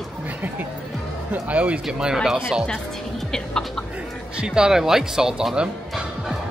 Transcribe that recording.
I always get mine without salt. I kept dusting it off. She thought I liked salt on them.